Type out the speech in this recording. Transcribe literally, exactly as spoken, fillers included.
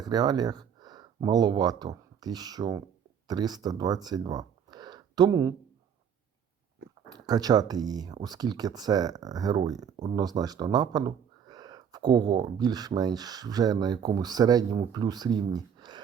Реаліях маловато, тисяча триста двадцять два. Тому качати її, оскільки це герой однозначно нападу, в кого більш-менш вже на якомусь середньому плюс рівні.